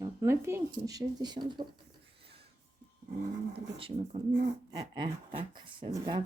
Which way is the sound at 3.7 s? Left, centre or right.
Right.